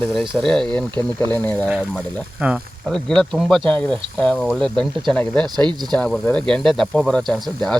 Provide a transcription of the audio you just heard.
ಈ ಸರಿ ಏನು ಕೆಮಿಕಲ್ ಏನು ಆ್ಯಡ್ ಮಾಡಿಲ್ಲ. ಅಂದರೆ ಗಿಡ ತುಂಬ ಚೆನ್ನಾಗಿದೆ, ಒಳ್ಳೆ ದಂಟು ಚೆನ್ನಾಗಿದೆ, ಸೈಜ್ ಚೆನ್ನಾಗಿ ಬರ್ತಾದೆ, ಗೆಂಡೆ ದಪ್ಪ ಬರೋ ಚಾನ್ಸ್ ಜಾಸ್ತಿ.